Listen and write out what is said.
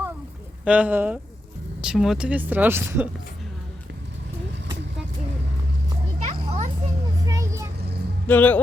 Ага. Чому тобі страшно? І там осінь вже є. Добре.